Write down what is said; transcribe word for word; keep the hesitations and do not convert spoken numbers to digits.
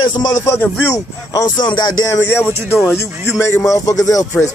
Some motherfucking view on something, goddamn it. That's what you doing. You you making motherfuckers else press.